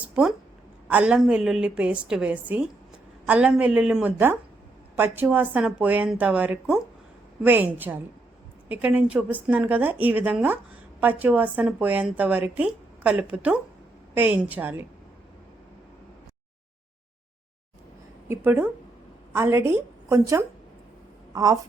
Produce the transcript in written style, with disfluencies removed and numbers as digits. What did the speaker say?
Spoon అల్లం వెల్లుల్లి paste వేసి అల్లం వెల్లుల్లి ముద్ద పచ్చివాసన పోయేంత వరకు వేయించాలి. ఇక్కడ నేను చూపిస్తున్నాను కదా, ఈ విధంగా పచ్చివాసన పోయేంత వరకు కలుపుతూ వేయించాలి. ఇప్పుడు ఆల్రెడీ కొంచెం హాఫ్